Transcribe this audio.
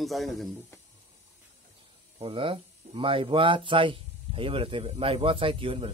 Chai na jingbu. Hola, maibua chai. Hai bala te, maibua chai tion bala.